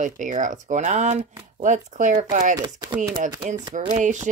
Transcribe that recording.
Figure out what's going on. Let's clarify this Queen of Inspiration.